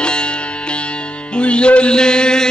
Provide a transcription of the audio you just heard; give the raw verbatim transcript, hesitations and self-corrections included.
Güzellik.